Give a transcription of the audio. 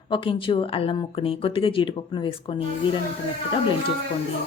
ఒక ఇంచు అల్లం ముక్కని, కొద్దిగా జీడిపప్పును వేసుకొని వీలైనంత మెత్తగా బ్లెండ్ చేసుకోండి.